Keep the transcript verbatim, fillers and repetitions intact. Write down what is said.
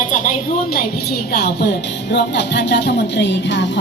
จะได้ร่วมในพิธีกล่าวเปิดร่วมกับท่านรัฐมนตรีค่ะ